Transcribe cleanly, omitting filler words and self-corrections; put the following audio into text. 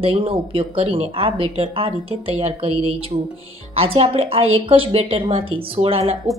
દહીંનો ઉપયોગ કરીને આ બેટર આ રીતે તૈયાર કરી રહી છું. આજે આપણે આ એક જ બેટરમાંથી સોડાના.